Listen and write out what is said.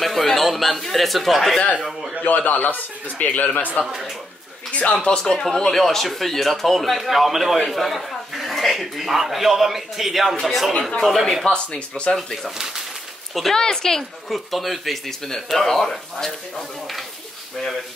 Med 7-0, men resultatet är, jag är Dallas, det speglar det mesta. Antal skott på mål, jag har 24-12. Ja, men det var ju... Ja, jag var tidig anfallszon. Kolla min passningsprocent liksom. Och du Bra, älskling! 17 utvisningsminuter. Ja. Men jag vet.